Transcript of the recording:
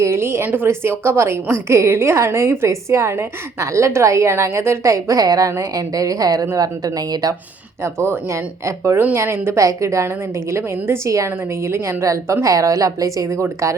Keli and frizzy ഒക്കെ പറയും. കേളിയാണ്, ഫ്രിസിയാണ്, നല്ല ഡ്രൈ ആണ്, അങ്ങനത്തെ ഒരു ടൈപ്പ് ഹെയറാണ് എന്റെ ഒരു ഹെയർ എന്ന് പറഞ്ഞിട്ടുണ്ടെങ്കിൽ കേട്ടോ. അപ്പോൾ ഞാൻ എപ്പോഴും എന്ത് പാക്ക് ഇടുകയാണെന്നുണ്ടെങ്കിലും എന്ത് ചെയ്യുകയാണെന്നുണ്ടെങ്കിലും ഞാനൊരല്പം hair oil apply ചെയ്ത് കൊടുക്കാറുണ്ട്.